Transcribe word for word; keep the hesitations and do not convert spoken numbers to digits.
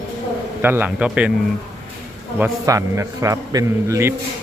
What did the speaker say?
ด้านหลังก็เป็น วัตสันนะครับ เป็นลิฟต์